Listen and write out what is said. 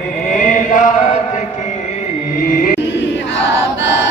मीलाद की।